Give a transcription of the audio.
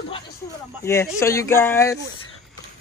Yeah, so you guys,